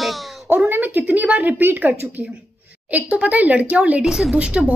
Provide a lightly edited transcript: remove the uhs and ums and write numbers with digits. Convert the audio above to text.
है और उन्हें मैं कितनी बार रिपीट कर चुकी हूँ। एक तो पता है लड़कियां और लेडीज से दुष्ट।